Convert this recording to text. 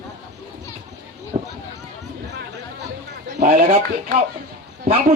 ไปแล้วครับ เข้า ทั้งผู้